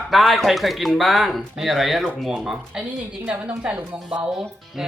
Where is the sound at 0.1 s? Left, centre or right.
Centre.